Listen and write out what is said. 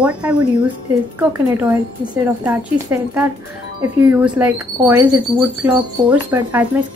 What I would use is coconut oil instead of that. She said that if you use like oils, it would clog pores, but as my